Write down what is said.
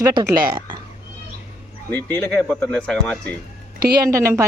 పెట్టట్లే. నీ టీలకే అయిపోతుంది సగం మార్చి. టీ అంటే నేను.